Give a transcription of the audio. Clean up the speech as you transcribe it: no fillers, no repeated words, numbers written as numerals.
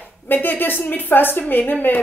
Men det er sådan mit første minde med.